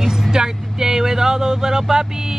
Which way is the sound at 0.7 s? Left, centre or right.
Centre.